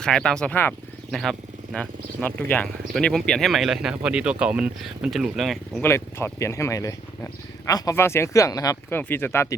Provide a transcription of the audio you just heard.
ขายตามสภาพนะครับนะน็อตทุกอย่าง ตัวนี้ผมเปลี่ยนให้ใหม่เลยนะครับพอดีตัวเก่ามันจะหลุดแล้วไง ผมก็เลยถอดเปลี่ยนให้ใหม่เลยนะเอามาฟังเสียงเครื่องนะครับ เครื่องฟรีสตาร์ทติด